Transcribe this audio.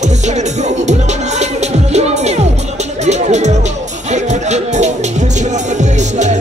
Turn up the bassline.